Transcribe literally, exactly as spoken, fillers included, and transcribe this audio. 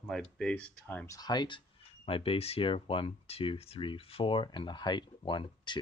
My base times height. My base here, one, two, three, four, and the height, one, two.